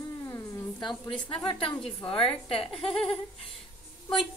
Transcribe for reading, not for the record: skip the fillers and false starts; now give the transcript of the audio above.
Então por isso que nós voltamos de volta. Muito.